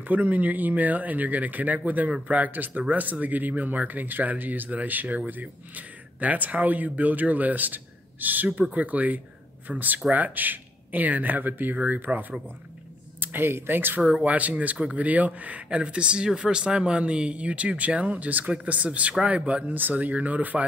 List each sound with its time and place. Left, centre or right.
0.0 s speech: right